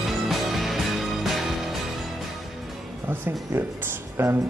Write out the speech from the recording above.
I think that